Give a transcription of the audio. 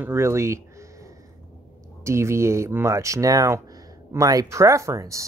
Really deviate much. Now, my preference